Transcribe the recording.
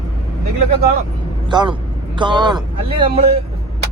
എന്തെങ്കിലുമൊക്കെ കാണാം. കാണും കാണും. അല്ലേ നമ്മള്.